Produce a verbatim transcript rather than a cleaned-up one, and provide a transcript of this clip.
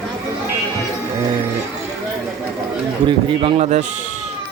ঘুরে ফিরি বাংলাদেশ।